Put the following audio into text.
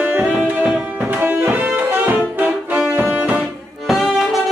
(no speech)